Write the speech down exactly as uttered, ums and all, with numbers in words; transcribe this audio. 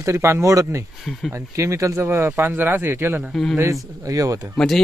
तरी पान मोडत नाही आणि केमिकलचं पान जर असं हे केलं ना, लयच हे होतं. म्हणजे.